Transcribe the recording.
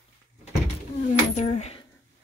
Another